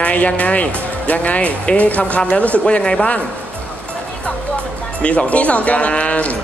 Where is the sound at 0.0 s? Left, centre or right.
Left.